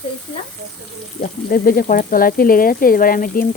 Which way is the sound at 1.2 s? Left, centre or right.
Left.